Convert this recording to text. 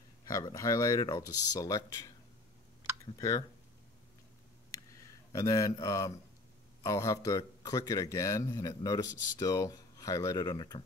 Have it highlighted, I'll just select compare. And then I'll have to click it again, and notice it's still highlighted under compare.